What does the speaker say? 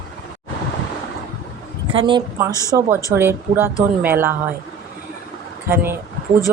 এখানে 500 বছরের পুরাতন মেলা হয়। এখানে পুজো।